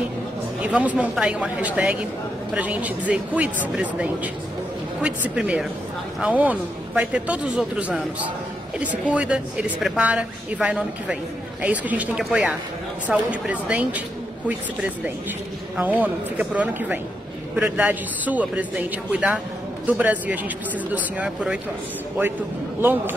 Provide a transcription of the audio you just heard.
E vamos montar aí uma hashtag pra gente dizer: cuide-se, presidente. Cuide-se primeiro. A ONU vai ter todos os outros anos. Ele se cuida, ele se prepara e vai no ano que vem. É isso que a gente tem que apoiar. Saúde, presidente. Cuide-se, presidente. A ONU fica pro ano que vem. Prioridade sua, presidente, é cuidar do Brasil. A gente precisa do senhor por 8 anos. 8 longos anos.